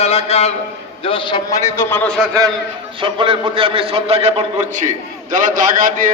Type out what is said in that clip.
এলাকার যারা সম্মানিত মানুষ আছেন সকলের প্রতি আমি শ্রদ্ধা জ্ঞাপন করছি। যারা জায়গা দিয়ে।